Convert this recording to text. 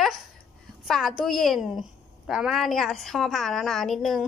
ฝาตู้เย็นประมาณนี้ค่ะห่อผ้าหนาๆนิดนึง